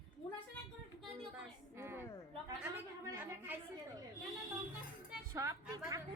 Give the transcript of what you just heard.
মুনাসের এক করে ঢুকাই দিও। আমি খাইছি তো। না না, লঙ্কা। সব কি ঠাকুর।